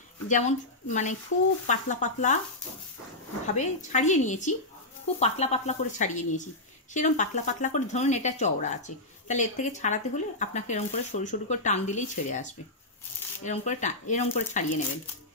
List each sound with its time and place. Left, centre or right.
0.3 s speech: centre
3.4 s speech: centre